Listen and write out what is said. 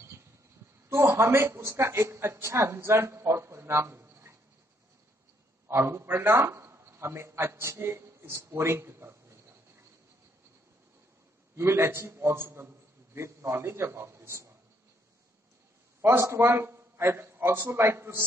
तो हमें उसका एक अच्छा रिजल्ट और परिणाम मिलता है और वो परिणाम हमें अच्छे स्कोरिंग की तरफ ले जाता है। You will achieve also the great knowledge about this one. First one, I'd also like to